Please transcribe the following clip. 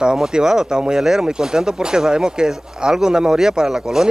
Estamos motivados, estamos muy alegres, muy contentos porque sabemos que es algo, una mejoría para la colonia.